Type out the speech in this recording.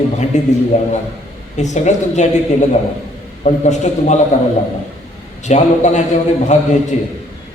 भांडी दिली जाणार, हे सगळं तुमच्यासाठी केलं जाणार, पण कष्ट तुम्हाला करायला लागणार. ज्या लोकांना ह्याच्यामध्ये भाग घ्यायचे.